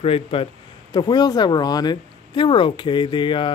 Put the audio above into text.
Great, but the wheels that were on it, they were okay. They